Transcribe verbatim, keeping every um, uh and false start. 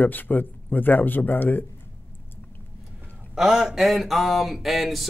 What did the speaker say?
But, but that was about it. Uh, and um, and so.